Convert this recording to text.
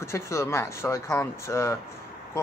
Particular match, so I can't.